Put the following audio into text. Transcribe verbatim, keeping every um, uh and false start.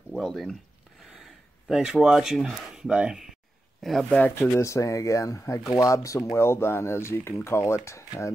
Welding. Thanks for watching. Bye. Yeah, back to this thing again. I globbed some weld on, as you can call it. I